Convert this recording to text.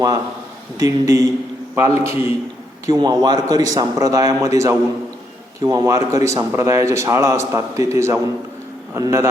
दिंडी, पालखी किंवा वारकरी संप्रदायामध्ये जाऊन किंवा वारकरी संप्रदायाच्या शाळा असतात तेथे जाऊन अन्नदान.